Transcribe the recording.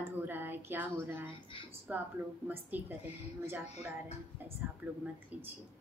हो रहा है, क्या हो रहा है, उसको आप लोग मस्ती कर रहे हैं, मजाक उड़ा रहे हैं। ऐसा आप लोग मत कीजिए।